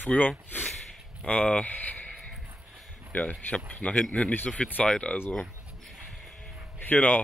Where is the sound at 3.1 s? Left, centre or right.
Centre.